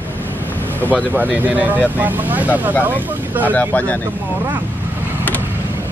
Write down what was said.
Coba nih, lihat nih. Kita buka nih. Ada apanya nih? Orang.